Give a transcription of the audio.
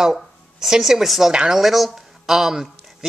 Since it would slow down a little, the